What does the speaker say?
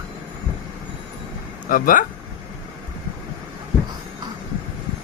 Aba?